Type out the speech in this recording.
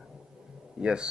Yes.